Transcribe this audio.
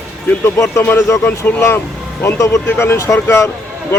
কিন্তু বর্তমানে যখন শুনলাম অন্তর্বর্তীকালীন সরকার।